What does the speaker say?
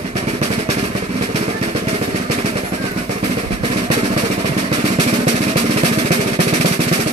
(no speech)